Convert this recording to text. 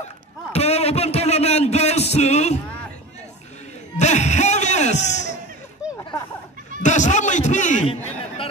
Open tournament goes to the heaviest, the Sāmeithui.